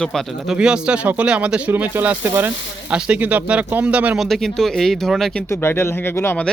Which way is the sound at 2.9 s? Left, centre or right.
Right.